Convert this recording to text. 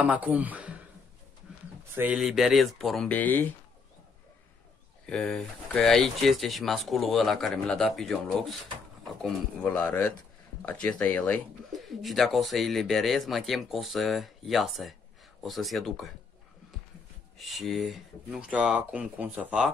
Am acum să eliberez porumbeii, că aici este și masculul ăla care mi l-a dat Pigeon Locks. Acum vă-l arăt, acesta e el. Și dacă o să eliberez, mă tem că o să iasă, o să se ducă. Și nu știu acum cum să fac.